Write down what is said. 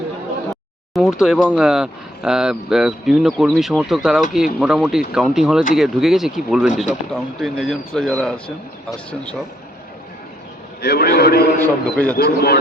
মুহূর্ত এবং বিভিন্ন কর্মী সমর্থক তারাও কি মোটামুটি কাউন্টিং হলের দিকে ঢুকে গেছে, কি বলবেন যদি? সব কাউন্টিং এজেন্টসরা যারা আছেন, আসছেন, সব ঢুকে যাচ্ছে।